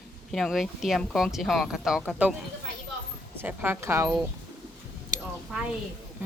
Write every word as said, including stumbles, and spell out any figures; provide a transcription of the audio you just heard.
พี่น้องเอ้ยเตรียมของสิห่อกระตอกกระต้ม ใส่ผ้าขาว ออกไฟ